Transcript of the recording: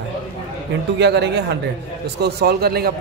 Into क्या करेंगे 100। इसको सॉल्व कर लेंगे।